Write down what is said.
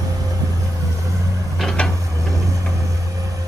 (no speech)